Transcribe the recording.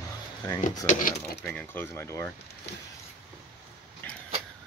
Thing, so when I'm opening and closing my door.